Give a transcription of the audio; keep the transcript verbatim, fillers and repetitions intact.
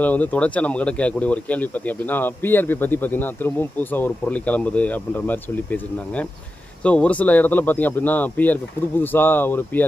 வந்து தொடர்ச்சியாக நம்மகிட்ட கேட்கக்கூடிய ஒரு கேள்வி பார்த்தீங்க அப்படின்னா, பிஆர்பி பற்றி பார்த்தீங்கன்னா திரும்பவும் புதுசாக ஒரு பொருள் கிளம்புது அப்படின்ற மாதிரி சொல்லி பேசியிருந்தாங்க. ஸோ ஒரு சில இடத்துல பார்த்தீங்க அப்படின்னா பிஆர்பி புது புதுசாக ஒரு பிஆர்.